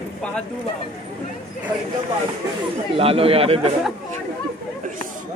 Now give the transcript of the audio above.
लाल हो गया अरे तेरा।